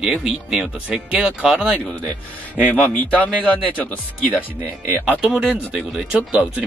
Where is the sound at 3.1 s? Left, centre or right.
Left.